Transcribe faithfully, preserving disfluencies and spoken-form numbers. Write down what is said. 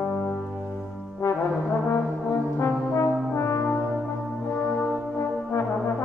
(no speech)